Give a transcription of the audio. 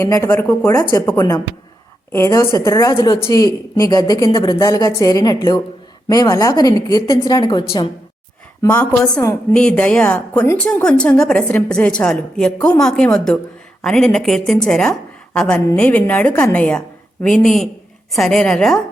నిన్నటి వరకు కూడా చెప్పుకున్నాం. ఏదో శత్రురాజులు వచ్చి నీ గద్దె కింద బృందాలుగా చేరినట్లు మేము అలాగ నిన్ను కీర్తించడానికి వచ్చాం. మా కోసం నీ దయ కొంచెం కొంచెంగా ప్రసరింపజేయ చాలు, ఎక్కువ మాకేం వద్దు అని నిన్న కీర్తించారా? అవన్నీ విన్నాడు కన్నయ్య. విని సరేనరా,